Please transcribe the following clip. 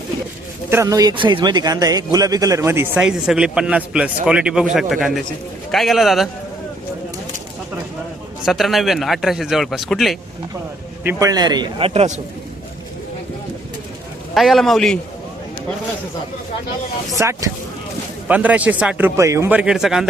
मित्रांनो, एक साईज मध्ये कांदा आहे, गुलाबी कलर मध्ये. साईज सगळी 50 प्लस. क्वालिटी बघू शकता कांद्याची. काय गेला दादा? 1799, 1800 जवळपास. कुठले? पिंपळणारे. 1800. काय गेला माऊली? 60, 1560 रुपये. उंबरखेडचा कांदा.